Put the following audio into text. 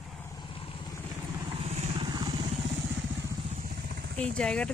এই জায়গাটা।